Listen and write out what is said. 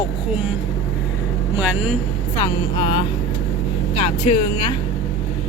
ปกคลุม เหมือนฝั่ง กาบเชิงนะ